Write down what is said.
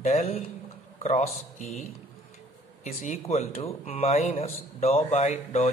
Del cross E is equal to minus dou by dou.